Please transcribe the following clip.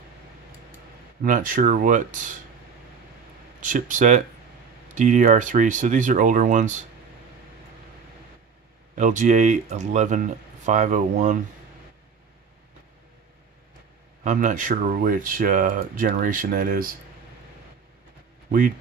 I'm not sure what chipset, DDR3, so these are older ones. LGA 11501. I'm not sure which generation that is. We